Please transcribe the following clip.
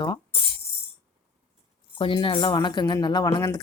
கொஞ்சம் நேரம் நல்லா வணக்குங்க. நல்லா வணங்கினதுக்கு.